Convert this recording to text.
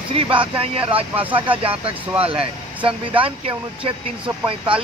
दूसरी बात है, यह राजभाषा का जहाँ तक सवाल है, संविधान के अनुच्छेद 345।